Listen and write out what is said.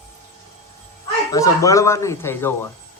પાછો બળવાનું થાય જોવો.